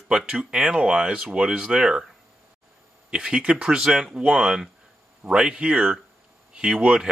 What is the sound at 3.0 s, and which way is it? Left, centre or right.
Speech, centre.